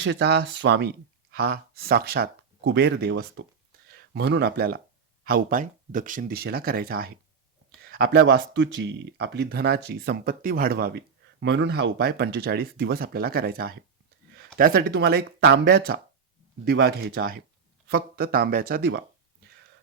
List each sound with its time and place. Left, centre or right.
0.0 s speech: right